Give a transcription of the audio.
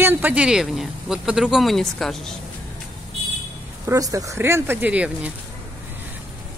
Хрен по деревне. Вот по-другому не скажешь. Просто хрен по деревне.